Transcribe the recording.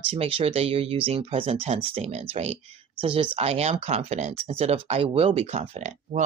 To make sure that you're using present tense statements, right? Such as I am confident instead of I will be confident. Well,